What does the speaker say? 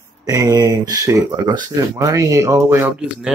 And shit, like I said, mine ain't all the way. I'm just now.